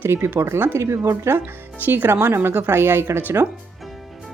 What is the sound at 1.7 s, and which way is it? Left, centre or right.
Speech, right.